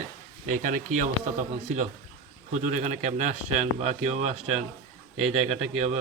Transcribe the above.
এখানে কি অবস্থা তখন ছিল, হুজুর এখানে কেমনে আসছেন বা কীভাবে আসছেন, এই জায়গাটা কীভাবে।